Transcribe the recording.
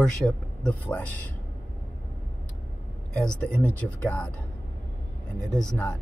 Worship the flesh as the image of God, and it is not.